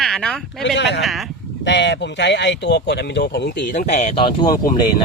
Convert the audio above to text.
หาเนาะไม่เป็นปัญหา แต่ผมใช้ไอตัวกรดอะมิโนของลุงตีตั้งแต่ตอนช่วงคุมเลน